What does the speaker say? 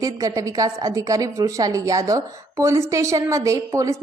गटविकास अधिकारी वृषाली यादव, पोलीस स्टेशनमध्ये पोलीस.